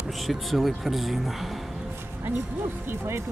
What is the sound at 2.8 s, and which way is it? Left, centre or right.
Speech, right.